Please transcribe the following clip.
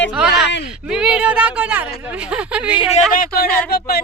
हो ना, मी व्हिडिओ दाखवणार. व्हिडिओ दाखवणार पप्पा.